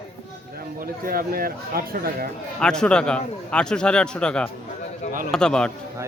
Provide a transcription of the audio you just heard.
দাম বলেছে আপনার 800 টাকা। 800 টাকা, 800, 850 টাকা। মাথা বাট।